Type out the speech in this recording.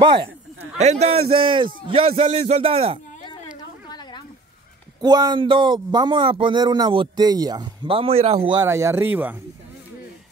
Vaya, entonces, Jocelyn Soldada. Cuando vamos a poner una botella, vamos a ir a jugar allá arriba.